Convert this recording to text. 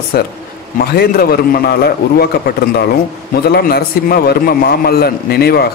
மகேந்திரவர்மனால உருவாக்கப்பட்டிருந்தாலும் முதலாம் நரசிம்மவர்ம மாமல்லன் நினைவாக.